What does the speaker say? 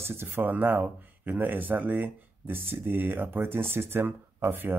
64. Now you know exactly the operating system of your.